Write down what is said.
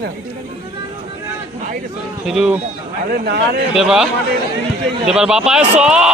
হিরু, দেবা, দেবার বাপায়।